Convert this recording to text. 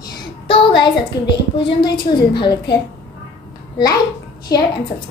তো গাইস, আজকে ভিডিও এই পর্যন্তই ছিল। যদি ভালো লাগে like, share and subscribe.